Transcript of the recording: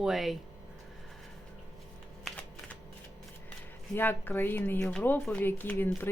Як країни Європи, в які він